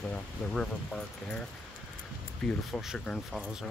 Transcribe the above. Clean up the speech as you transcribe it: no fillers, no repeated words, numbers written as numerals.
The river park there. Beautiful Chagrin Falls,